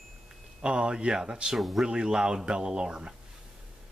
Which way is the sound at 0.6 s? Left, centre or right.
Centre.